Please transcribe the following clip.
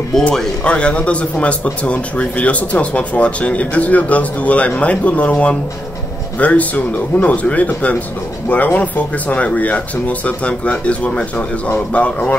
Boy. Alright guys, that does it for my Splatoon 3 video. So thanks so much for watching. If this video does do well, I might do another one very soon though. Who knows? It really depends though. But I want to focus on like reaction most of the time because that is what my channel is all about. I want